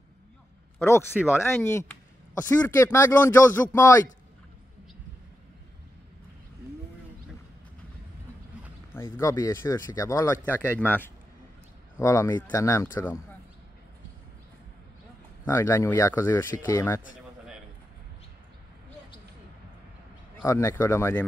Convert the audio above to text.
Roxival ennyi. A szürkét megloncsozzuk majd! Na, itt Gabi és Őrsike vallatják egymást. Valami itten nem tudom. Na, hogy lenyúlják az őrsikémet. Add neki oda, majd én.